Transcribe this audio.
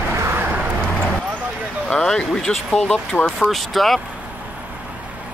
All right, we just pulled up to our first stop.